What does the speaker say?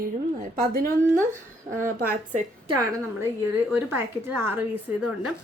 7, 11 സെറ്റാണ് നമ്മൾ ഈ ഒരു പാക്കറ്റിൽ 6 പീസ് ഇതുണ്ട്.